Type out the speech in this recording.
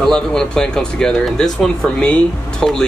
I love it when a plan comes together, and this one for me totally